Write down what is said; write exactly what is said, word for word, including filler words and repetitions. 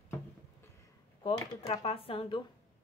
Corto ultrapassando.